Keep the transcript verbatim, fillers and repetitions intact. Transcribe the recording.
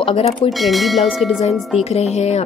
अगर आप कोई ट्रेंडी ब्लाउज के डिज़ाइन देख रहे हैं।